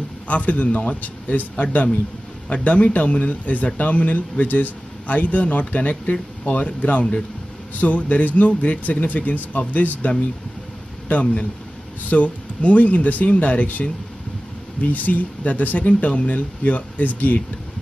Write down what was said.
After the notch is a dummy. A dummy terminal is a terminal which is either not connected or grounded. So there is no great significance of this dummy terminal. So moving in the same direction, we see that the second terminal here is gate.